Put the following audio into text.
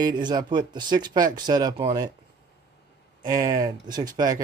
Is I put the SixPak setup on it, and the SixPak